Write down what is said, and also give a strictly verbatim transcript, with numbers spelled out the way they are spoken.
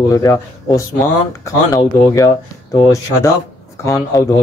हो गया, उस्मान खान आउट हो गया, तो शादाब खान आउट हो।